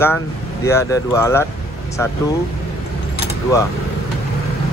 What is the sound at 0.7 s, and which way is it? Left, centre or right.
Speech, centre.